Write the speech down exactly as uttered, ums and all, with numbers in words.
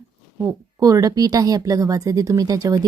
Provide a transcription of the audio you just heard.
हो, कोरडं पीठ आहे आपलं गव्हाचं, ते तुम्ही त्याच्यावरती.